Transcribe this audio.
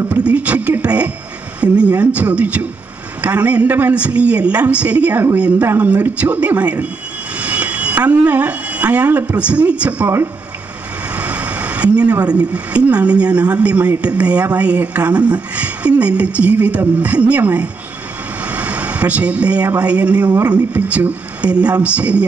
പ്രതീക്ഷിക്കട്ടെ എന്ന് ഞാൻ ചോദിച്ചു. കാരണം എന്റെ മനസ്സിൽ ഈ എല്ലാം ശരിയാകും എന്താണെന്നൊരു ചോദ്യമായിരുന്നു. അന്ന് അയാൾ പ്രസംഗിച്ചപ്പോൾ ഇങ്ങനെ പറഞ്ഞു, ഇന്നാണ് ഞാൻ ആദ്യമായിട്ട് ദയാബായിയെ കാണുന്നത്, ഇന്ന് എന്റെ ജീവിതം ധന്യമായി. പക്ഷേ ദയാബായി എന്നെ ഓർമ്മിപ്പിച്ചു, എല്ലാം ശരിയാ.